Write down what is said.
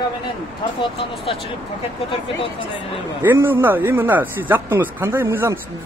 Менен тартып аткан уста чыгып, пакет көтөрүп кетип аткан эжелер бар. Эми мына сиз жаптыңыз, кандай мыйзам?